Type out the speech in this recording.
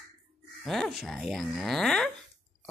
Ah, sayang ah.